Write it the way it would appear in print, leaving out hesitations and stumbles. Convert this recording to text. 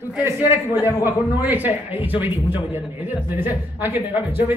Tutte le sere ti vogliamo qua con noi, cioè i giovedì, un giovedì al mese, tutte le sere, anche vabbè, giovedì.